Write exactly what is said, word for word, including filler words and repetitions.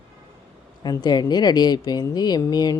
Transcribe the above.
అంతే అండి, రెడీ అయిపోయింది. Emmy and.